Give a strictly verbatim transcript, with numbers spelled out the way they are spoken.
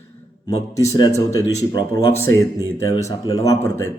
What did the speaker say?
मग तिसऱ्या चौथ्या दिवशी प्रॉपर वापसा येत नाही, त्यावेळेस आपल्याला वापरता येत.